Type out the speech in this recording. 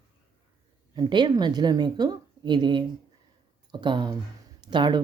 అంటే మధ్యలో మీకు ఇది ఒక తాడు.